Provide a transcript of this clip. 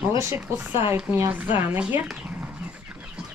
Малыши кусают меня за ноги.